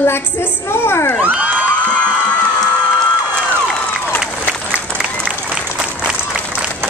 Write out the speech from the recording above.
Alexis Moore.